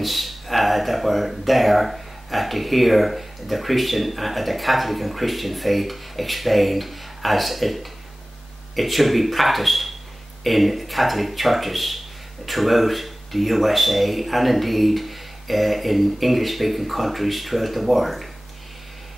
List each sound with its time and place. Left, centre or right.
0.0 s speech: centre